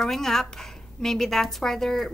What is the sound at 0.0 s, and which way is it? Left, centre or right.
Speech, centre.